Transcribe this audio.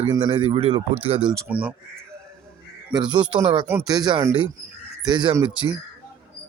జరిగిందనేది వీడియోలో పూర్తిగా తెలుసుకుందాం. మీరు చూస్తున్న రకం తేజ అండి, తేజ మిర్చి.